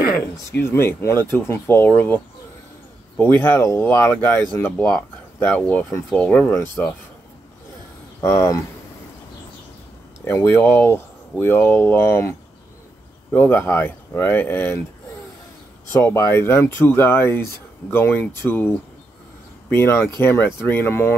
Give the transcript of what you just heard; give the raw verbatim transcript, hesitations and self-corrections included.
Excuse me, one or two from Fall River. But we had a lot of guys in the block that were from Fall River and stuff. Um, and we all, we all, um, we all got high, right? And so by them two guys going to being on camera at three in the morning.